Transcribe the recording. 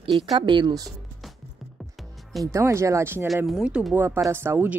e cabelos. Então a gelatina ela é muito boa para a saúde.